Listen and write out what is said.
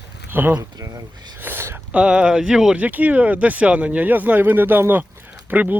Тут тренуюся. А, Єгор, які досягнення? Я знаю, ви недавно прибули.